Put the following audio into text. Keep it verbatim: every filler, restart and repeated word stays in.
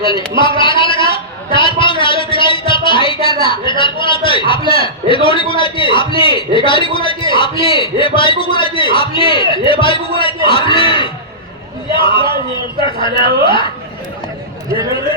मग राग आला का? चार पाहुणे आले ते काय विचारता? काय विचारता? हे घर कोणाचं आहे? आपलं. हे जोडी कोणाची? आपली. हे गाडी कोणाची? आपली. हे बायको कोणाची? आपली. हे बायको कोणाची? आपली. या नेमका झाल्यावर.